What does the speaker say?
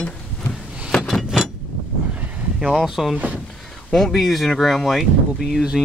You also won't be using a ground light. We'll be using